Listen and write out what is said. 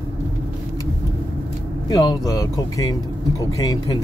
You know, the cocaine.